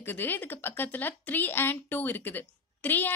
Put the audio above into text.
இருக்குது. இதுக்கு பக்கத்துல 3 and 2 இருக்குது. 3.